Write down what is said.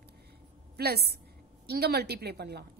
Plus இங்கே multiply பண்ணலாம்.